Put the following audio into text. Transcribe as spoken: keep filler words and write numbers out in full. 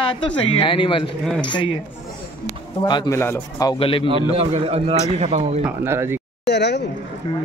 तो सही है, एनिमल सही है। हाथ मिला लो, आओ गले भी मिल लो। नाराजगी खत्म हो गई। हाँ नाराजगी।